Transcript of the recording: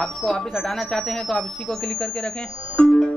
आप इसको वापस हटाना चाहते हैं तो आप इसी को क्लिक करके रखें।